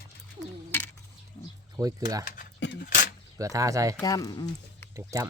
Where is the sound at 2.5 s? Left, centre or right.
Left.